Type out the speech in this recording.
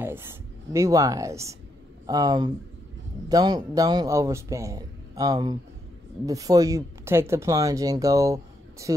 Be wise. Don't overspend. Before you take the plunge and go to